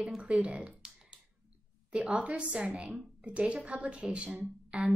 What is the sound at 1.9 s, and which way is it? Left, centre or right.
A woman's voice, right.